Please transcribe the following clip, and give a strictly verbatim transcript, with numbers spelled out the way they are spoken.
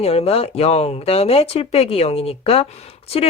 얼마? 영. 그 다음에 칠 빼기 영이니까 칠의